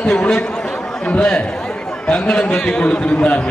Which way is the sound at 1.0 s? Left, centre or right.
Left.